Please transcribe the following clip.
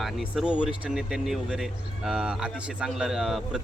आणि सर्व वरिष्ठ नेत्यांनी वगैरे अतिशय चांगला.